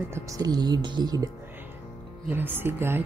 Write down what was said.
तब से lead lead. रस्सी गाय।